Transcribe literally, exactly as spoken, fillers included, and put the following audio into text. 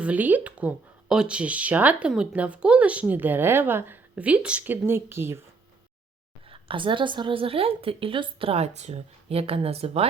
Влітку очищатимуть навколишні дерева від шкідників. А зараз розгляньте ілюстрацію, яка називається.